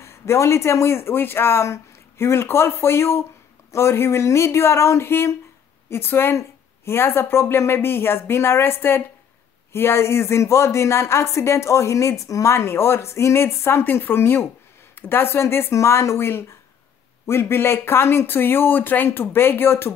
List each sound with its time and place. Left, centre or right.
0.0 s a woman's voice: left